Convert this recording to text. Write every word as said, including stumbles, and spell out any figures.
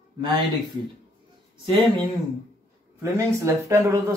magnetic field. Same in Fleming's left hand rule also.